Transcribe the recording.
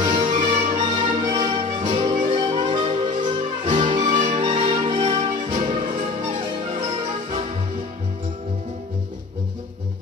(no speech)